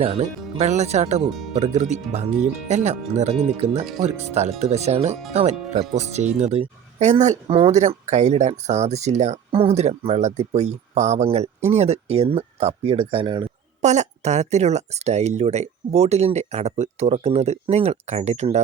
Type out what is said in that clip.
ആണ്. വെള്ളച്ചാട്ടവും പ്രകൃതി ഭംഗിയും എല്ലാം നിറഞ്ഞു നിൽക്കുന്ന ഒരു സ്ഥലത്ത് വെച്ചാണ് അവൻ പ്രപ്പോസ് ചെയ്യുന്നത്. എന്നാൽ മോതിരം കയ്യിലിടാൻ സാധിച്ചില്ല. മോതിരം വെള്ളത്തിൽ പോയി. പാവങ്ങൾ, ഇനി അത് എന്ന് തപ്പിയെടുക്കാനാണ്. പല തരത്തിലുള്ള സ്റ്റൈലിലൂടെ ബോട്ടിലിന്റെ അടപ്പ് തുറക്കുന്നത് നിങ്ങൾ കണ്ടിട്ടുണ്ടാകും.